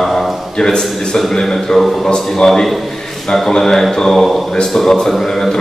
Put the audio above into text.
910 mm v oblasti hlavy, na kolena je to 220 mm.